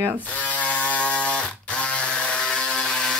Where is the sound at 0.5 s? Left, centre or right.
Centre.